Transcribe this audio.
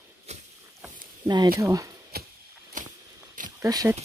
Này thôi. Tôi sẽ.